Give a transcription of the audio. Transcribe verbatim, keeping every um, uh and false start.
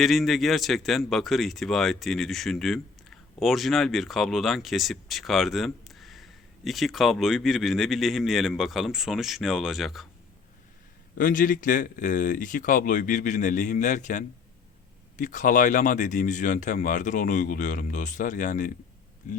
İçeriğinde gerçekten bakır ihtiva ettiğini düşündüğüm, orijinal bir kablodan kesip çıkardığım iki kabloyu birbirine bir lehimleyelim bakalım sonuç ne olacak. Öncelikle iki kabloyu birbirine lehimlerken bir kalaylama dediğimiz yöntem vardır. Onu uyguluyorum dostlar. Yani